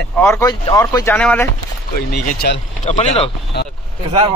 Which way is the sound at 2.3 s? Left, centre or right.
Left.